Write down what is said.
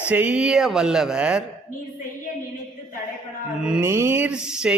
செய்ய வல்லவர். நீர் செய்ய நினைத்து தடைபடாது. நீர்.